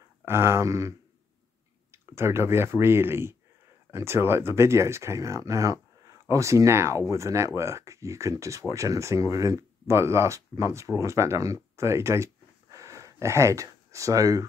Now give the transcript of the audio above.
WWF really until like the videos came out. Now, obviously now with the network, you can just watch anything within like last month's Raw and SmackDown 30 days ahead. So